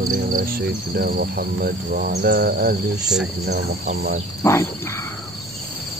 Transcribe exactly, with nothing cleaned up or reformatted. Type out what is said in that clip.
Ala Sayyidina Muhammad wa ala ali Sayyidina Muhammad. Baiklah.